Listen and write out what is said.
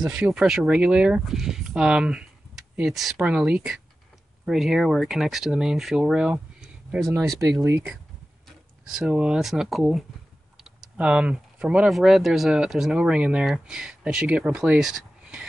A fuel pressure regulator. It sprung a leak right here where it connects to the main fuel rail. There's a nice big leak, so that's not cool. From what I've read, there's an O-ring in there that should get replaced.